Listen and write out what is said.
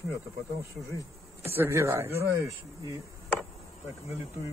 Мед, а потом всю жизнь собираешь и так на лету.